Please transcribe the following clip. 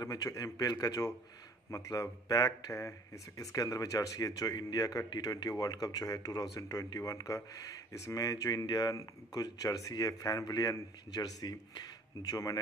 में जो MPL का जो मतलब पैक्ट है, इसके अंदर में जर्सी है जो इंडिया का T20 world cup जो है 2021 का, इसमें जो इंडियन कुछ जर्सी है फैन विलियन जर्सी जो मैंने।